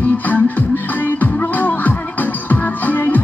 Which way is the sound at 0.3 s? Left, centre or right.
Left.